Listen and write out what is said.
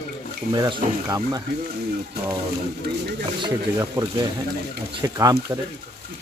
तो मेरा शुभकामना है और अच्छे जगह पर गए हैं, अच्छे काम करें।